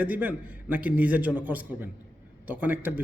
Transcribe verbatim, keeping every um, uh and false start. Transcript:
দিবেন নাকি নিজের জন্য খরচ করবেন? তখন একটা।